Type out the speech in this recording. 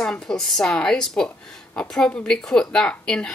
Sample size, but I'll probably cut that in